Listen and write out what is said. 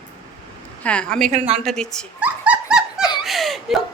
হ্যাঁ, আমি এখানে নানটা দিচ্ছি।